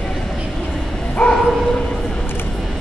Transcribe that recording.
(no speech)